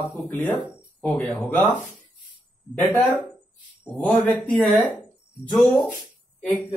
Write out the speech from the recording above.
आपको क्लियर हो गया होगा। डेटर वह व्यक्ति है जो एक।